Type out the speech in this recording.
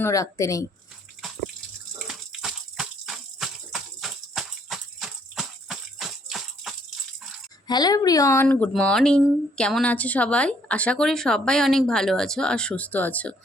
রাখতে নেই। Hello everyone, good morning. কেমন আছো সবাই? আশা করি সবাই অনেক ভালো আছো আর সুস্থ আছো।